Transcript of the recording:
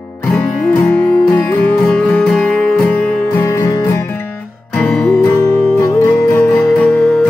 Ooh, ooh.